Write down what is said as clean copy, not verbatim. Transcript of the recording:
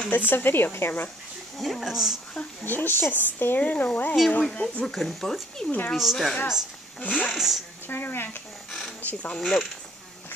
It's a video camera. Yes. She's just staring away. Here we go. We're going to both be movie stars. Yes. Turn around, Carol. She's on notes.